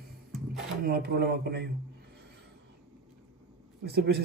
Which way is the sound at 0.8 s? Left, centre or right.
Right.